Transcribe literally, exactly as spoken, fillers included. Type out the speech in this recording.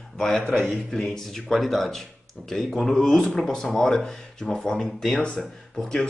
vai atrair clientes de qualidade, ok? Quando eu uso proporção áurea de uma forma intensa, porque eu